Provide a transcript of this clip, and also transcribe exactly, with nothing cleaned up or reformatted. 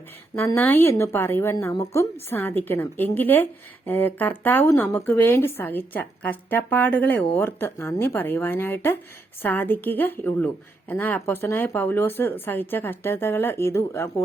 നന്നായി എന്ന് പറയുവാൻ നമുക്കും സാധിക്കണം. എങ്കിലേ കർത്താവ് നമുക്ക് വേണ്ടി സഹിച്ച കഷ്ടപ്പാടുകളെ ഓർത്ത് നന്ദി പറയുവാനായിട്ട് സാധിക്കുകയുള്ളൂ. എന്നാൽ അപ്പോസ്തലനായ പൗലോസ് സഹിച്ച കഷ്ടതകൾ ഇത്.